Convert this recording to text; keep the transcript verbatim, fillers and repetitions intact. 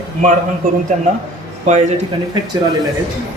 मारहाण करून त्यांना पायाच्या ठिकाणी फ्रॅक्चर आलेले आहेत.